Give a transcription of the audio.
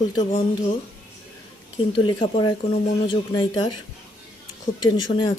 School তো বন্ধ, কিন্তু লেখাপড়ায় কোনো মনোযোগ নাই তার, খুব টেনশনে আছে।